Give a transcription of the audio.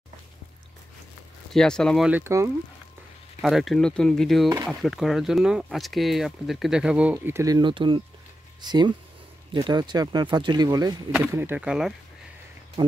জি আসসালামু আলাইকুম। আর একটি নতুন ভিডিও আপলোড করার জন্য আজকে আপনাদেরকে দেখাবো ইতালির নতুন সিম, যেটা হচ্ছে আপনার ফাজলি বলে। এই দেখেন এটার কালার।